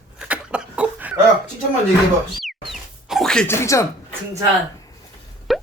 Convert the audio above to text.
야, 칭찬만 얘기해봐. 오케이, 칭찬. 칭찬.